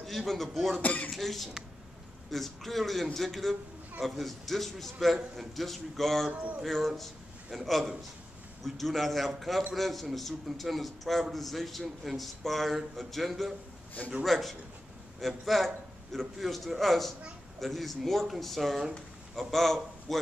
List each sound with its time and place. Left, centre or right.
0.0 s a man's voice: centre
0.8 s speech: left
1.1 s a man's voice: centre
6.3 s a sound: right
6.6 s a man's voice: centre